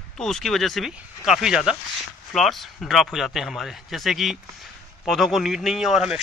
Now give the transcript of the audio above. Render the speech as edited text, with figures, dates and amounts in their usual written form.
तो उसकी वजह से भी काफ़ी ज़्यादा फ्लावर्स ड्रॉप हो जाते हैं हमारे। जैसे कि पौधों को नीड नहीं है और हम।